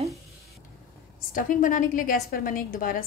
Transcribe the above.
stuffing बनाने के लिए गैस पर मैंने एक दोबारा